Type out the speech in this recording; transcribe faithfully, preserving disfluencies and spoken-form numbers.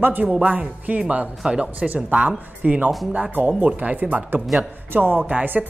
pê u bê giê Mobile khi mà khởi động Season tám thì nó cũng đã có một cái phiên bản cập nhật cho cái set.